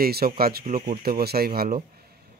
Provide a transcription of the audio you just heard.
এইসব কাজগুলো করতে বসাই ভালো।